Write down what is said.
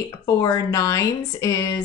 For nines is